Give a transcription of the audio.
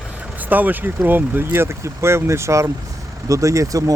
Вставочки кругом дає такий певний шарм, додає цьому.